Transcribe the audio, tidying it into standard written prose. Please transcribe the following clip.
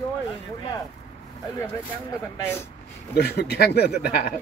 ហើយវារកកាំងទៅតែ ដូចកាំងទៅដដែល។